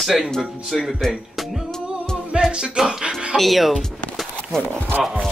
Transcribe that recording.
Sing the thing. New Mexico. Hey yo. Hold on. Uh-uh.